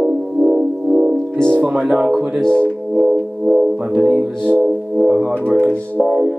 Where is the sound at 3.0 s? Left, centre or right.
Centre.